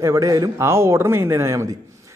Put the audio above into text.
എവിടെയായാലും ആ order maintain ആയാൽ മതി.